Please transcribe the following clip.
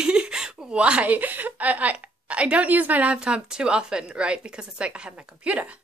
Why? I don't use my laptop too often, right? Because it's like I have my computer.